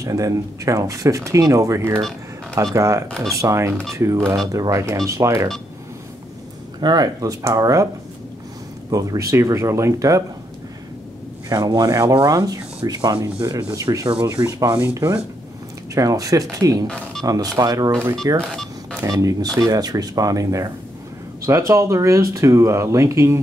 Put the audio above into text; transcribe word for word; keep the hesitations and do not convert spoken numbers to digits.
And then channel fifteen over here, I've got assigned to uh, the right-hand slider. All right, let's power up. Both receivers are linked up. Channel one ailerons responding to the three servos responding to it. Channel fifteen on the slider over here, and you can see that's responding there. So that's all there is to uh, linking.